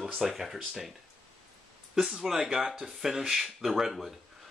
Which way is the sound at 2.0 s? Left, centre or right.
Centre.